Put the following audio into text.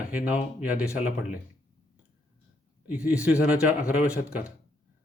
हे नाव या देशाला पडले. इसवी सनाच्या 11व्या शतकात.